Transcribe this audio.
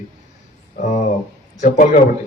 చెప్పాలి కాబట్టి.